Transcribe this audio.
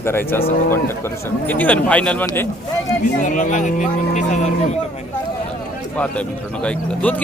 करायचं असेल तर कॉन्टॅक्ट करू शकता. किती होईल फायनल म्हणले? पाहताय मित्रांनो, काही दूध.